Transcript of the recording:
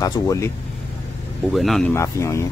Ká tó wọlé, gbogbo ẹ̀ náà ni màá fi hàn yín.